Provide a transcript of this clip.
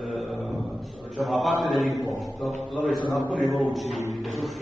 diciamo, la parte dell'importo, allora ci sono alcune voci.